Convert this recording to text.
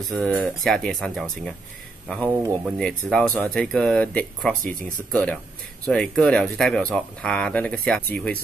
是下跌三角形啊。然后我们也知道说这个 dead cross 已经是过了，所以过了就代表说它的那个下机会是。